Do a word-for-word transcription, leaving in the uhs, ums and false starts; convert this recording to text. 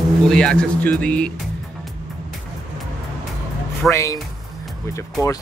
Fully access to the frame, which of course